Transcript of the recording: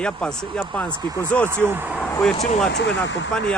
Japanski konzorcijum koji je činila čuvena kompanija.